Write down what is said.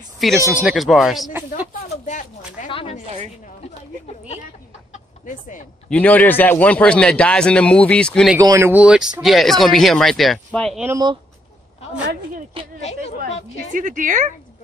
Feed him some Snickers bars. Listen, don't follow that one. That one is, you know. Listen. You know there's that one person that dies in the movies when they go in the woods? Yeah, it's going to be him right there. By animal. Oh. Imagine getting kicked in the face by a deer. You see the deer?